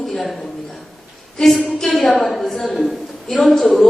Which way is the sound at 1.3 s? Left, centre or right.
Centre.